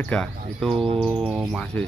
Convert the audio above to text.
Harga itu masih.